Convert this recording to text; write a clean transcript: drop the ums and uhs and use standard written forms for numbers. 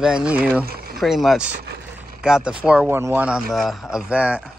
Venue pretty much got the 411 on the event.